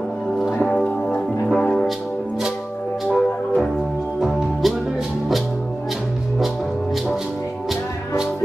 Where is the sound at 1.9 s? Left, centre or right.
Centre.